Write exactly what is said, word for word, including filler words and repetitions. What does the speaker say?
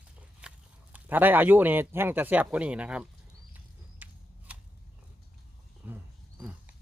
ถ้าได้อายุนี่แห้งจะแซ่บกว่านี้นะครับ